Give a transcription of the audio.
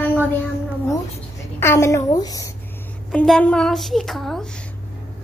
All the animals. And then my cars.